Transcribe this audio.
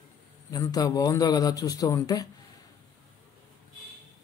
ఎంత బాగుందో కదా చూస్తూ ఉంటే.